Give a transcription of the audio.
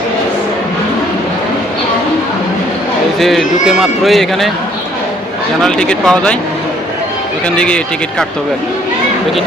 এই যে ঢুকে মাত্রই এখানে জেনারেল টিকিট পাওয়া যায়, এখান থেকে টিকিট কাটতে হবে আর কি। দেখি।